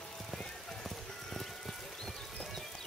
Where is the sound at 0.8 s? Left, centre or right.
Centre.